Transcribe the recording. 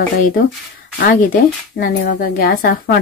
ಇವಾಗ ಇದು ಆಗಿದೆ. ನಾನಿವಾಗ ಗ್ಯಾಸ್ ಆಫ್.